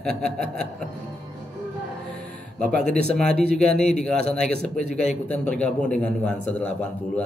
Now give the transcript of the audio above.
Bapak Gede Semadi juga nih di kawasan Air Sepe juga ikutan bergabung dengan nuansa 80-an.